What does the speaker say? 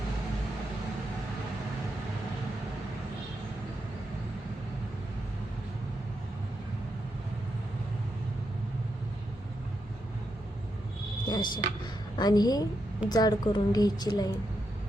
अशा, आणि ही जाड करून घ्यायची लाईन.